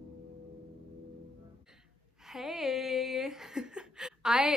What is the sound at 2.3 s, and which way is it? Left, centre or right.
A woman's voice, centre.